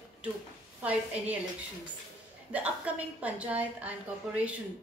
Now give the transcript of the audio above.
To fight any elections. The upcoming Panchayat and Corporation